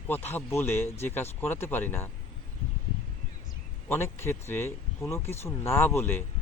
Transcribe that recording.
কথা বলে যে কাজ করাতে পারি না, অনেক ক্ষেত্রে কোনো কিছু না বলে।